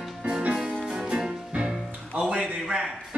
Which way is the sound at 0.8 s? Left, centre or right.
Centre.